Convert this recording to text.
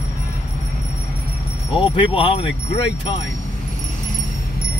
All people having a great time.